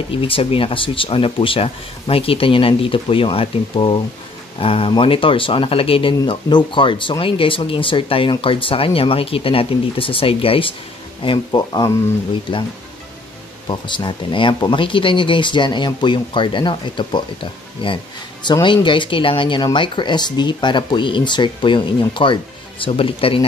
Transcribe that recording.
Ibig sabihin naka-switch on na po siya. Makikita nyo nandito po yung ating po monitor. So, ang nakalagay din no card. So, ngayon guys, mag-insert tayo ng card sa kanya. Makikita natin dito sa side guys. Ayan po, wait lang. Focus natin. Ayan po. Makikita nyo guys dyan, ayan po yung card. Ano? Ito po, ito. Ayan. So, ngayon guys, kailangan nyo ng micro SD para po i-insert po yung inyong card. So, baliktarin.